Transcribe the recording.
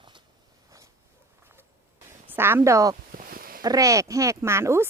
สามดอกแรกแหกหมานอู้